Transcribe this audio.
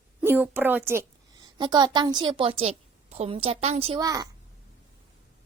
New Project แล้วก็ตั้งชื่อโปรเจกต์ ผมจะตั้งชื่อว่า